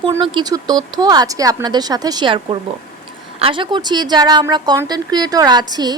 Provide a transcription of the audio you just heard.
কিছু তথ্য আজকে আপনাদের সাথে শেয়ার করব। আশা করছি যারা আমরা কন্টেন্ট ক্রিয়েটর আছি